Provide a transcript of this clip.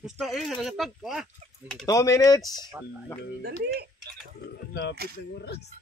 Gusto eh, nagatag ko ah. 2 minutes. Dali. Lapit ng oras.